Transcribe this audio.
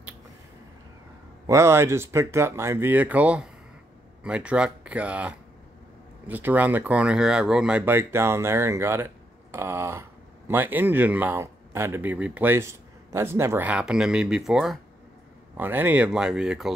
Well, I just picked up my vehicle, my truck, just around the corner here. I rode my bike down there and got it. My engine mount had to be replaced. That's never happened to me before on any of my vehicles.